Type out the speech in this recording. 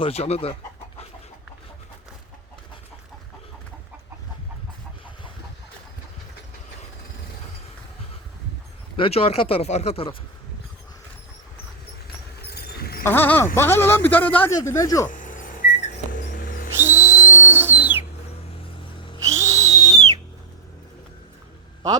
Canı da. Neco arka taraf, arka taraf. Aha, aha bak hele lan bir tane daha geldi Neco.